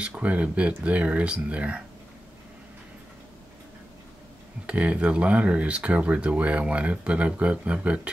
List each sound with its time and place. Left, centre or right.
0.0 s speech: right
4.6 s speech: right